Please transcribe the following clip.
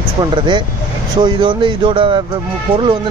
Fix பண்ணுறது. So இது வந்து இதோட பொருள் வந்து.